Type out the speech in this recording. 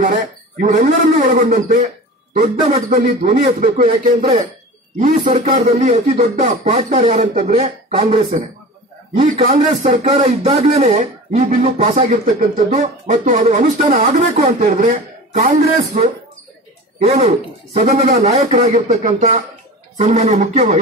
ಇವರೆಲ್ಲರನ್ನೂ ಒಳಗೊಂಡಂತೆ ದೊಡ್ಡ ಮಟ್ಟದಲ್ಲಿ ಧ್ವನಿ ಎತ್ತಬೇಕು. ಯಾಕೆಂದ್ರೆ ಈ ಸರ್ಕಾರದಲ್ಲಿ ಅತಿ ದೊಡ್ಡ ಪಾರ್ಟ್ನರ್ ಯಾರಂತಂದ್ರೆ ಕಾಂಗ್ರೆಸ್. ಈ ಕಾಂಗ್ರೆಸ್ ಸರ್ಕಾರ ಇದ್ದಾಗ್ಲೇನೆ ಈ ಬಿಲ್ಲು ಪಾಸ್ ಆಗಿರ್ತಕ್ಕಂಥದ್ದು ಮತ್ತು ಅದು ಅನುಷ್ಠಾನ ಆಗಬೇಕು ಅಂತ ಹೇಳಿದ್ರೆ ಕಾಂಗ್ರೆಸ್ ಏನು ಸದನದ ನಾಯಕರಾಗಿರ್ತಕ್ಕಂಥ ಸನ್ಮಾನ್ಯ ಮುಖ್ಯ.